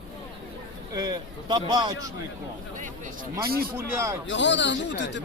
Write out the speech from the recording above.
Табачником, маніпуляція. Його нагнути.